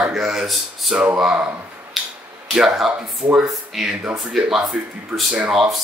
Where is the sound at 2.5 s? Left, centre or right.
Centre.